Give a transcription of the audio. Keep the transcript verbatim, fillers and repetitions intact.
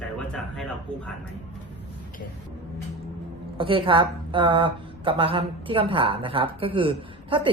ใจว่าจะให้เรากู้ผ่านไหม โอเค โอเคครับเอ่อกลับมาคำที่คำถามนะครับ ก็คือถ้าติด